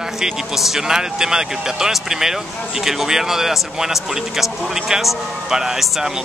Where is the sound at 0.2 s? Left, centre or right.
Centre.